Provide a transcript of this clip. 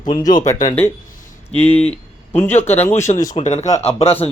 పుంజు పెట్టండి. ఈ పుంజు యొక్క రంగు విషయం తీసుకుంటే కనుక అబ్రాసం.